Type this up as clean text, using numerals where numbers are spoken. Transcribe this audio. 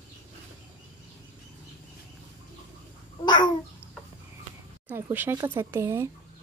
Tại của sai có thể tế.